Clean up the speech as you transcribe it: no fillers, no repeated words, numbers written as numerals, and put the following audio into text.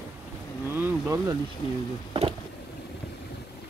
Bo'ldi, лишний уже.